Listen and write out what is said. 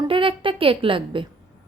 একটা কেক লাগবে।